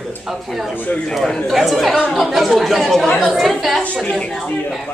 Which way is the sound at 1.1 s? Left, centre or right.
Centre.